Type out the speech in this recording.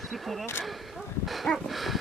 Şu taraf.